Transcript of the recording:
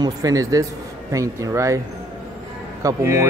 Almost finished this painting, right? Couple more.